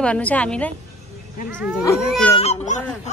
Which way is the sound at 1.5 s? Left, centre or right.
Centre.